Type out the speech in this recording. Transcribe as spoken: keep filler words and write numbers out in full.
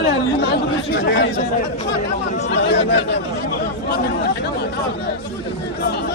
اللي ما عنده.